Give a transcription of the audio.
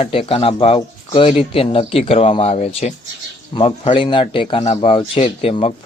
ટેકાના ભાવ કઈ રીતે નક્કી કરવામાં આવે છે? મગફળીના ટેકાના ભાવ છે તે મગફળી.